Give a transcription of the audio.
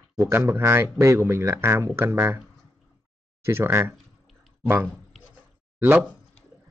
Của căn bậc 2, b của mình là a mũ căn 3 chia cho a bằng log.